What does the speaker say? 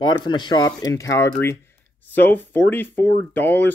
Bought it from a shop in Calgary. So $44.